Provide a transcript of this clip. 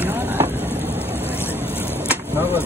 No.